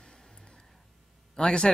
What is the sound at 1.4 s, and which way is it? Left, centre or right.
Speech, left.